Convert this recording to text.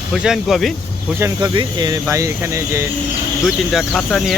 হুসেন কবির এর ভাই এখানে যে দুই তিনটা খাঁচা নিয়ে।